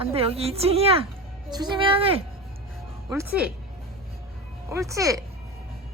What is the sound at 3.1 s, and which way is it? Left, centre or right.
Speech, centre.